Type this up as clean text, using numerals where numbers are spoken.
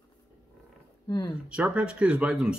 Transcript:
Sour Patch Kids by themselves.